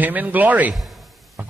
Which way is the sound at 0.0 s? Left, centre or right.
Right.